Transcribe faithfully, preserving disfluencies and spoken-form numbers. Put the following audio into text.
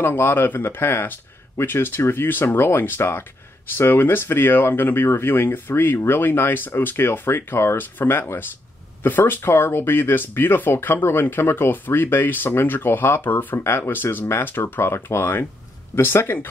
A lot of in the past, which is to review some rolling stock. So in this video, I'm going to be reviewing three really nice O-scale freight cars from Atlas. The first car will be this beautiful Cumberland Chemical three bay cylindrical hopper from Atlas's Master product line. The second